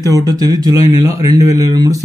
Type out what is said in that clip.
1వ తేదీ జూలై నెల 2023.